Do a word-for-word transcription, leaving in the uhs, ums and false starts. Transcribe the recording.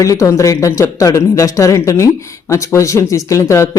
వెళ్ళి తొందర ఏంటని చెప్తాడు. నీ రెస్టారెంట్ని మంచి పొజిషన్ తీసుకెళ్ళిన తర్వాత.